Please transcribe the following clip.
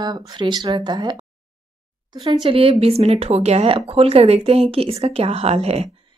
Fresh रहता है। तो फ्रेंड्स चलिए 20 मिनट हो गया है, अब खोल कर देखते हैं कि इसका क्या हाल है।